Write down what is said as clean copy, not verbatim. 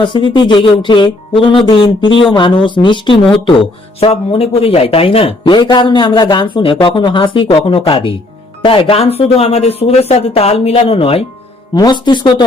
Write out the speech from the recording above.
স্মৃতি জেগে উঠে, পুরনো দিন, প্রিয় মানুষ, মিষ্টি মুহূর্ত সব মনে পড়ে যায়, তাই না? এই কারণে আমরা গান শুনে কখনো হাসি, কখনো কাঁদি। তাই গান শুধু আমাদের সুরের সাথে তাল মিলানো নয়, মস্তিষ্ক তো।